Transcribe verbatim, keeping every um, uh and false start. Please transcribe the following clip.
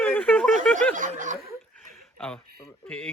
เอาเทเอง.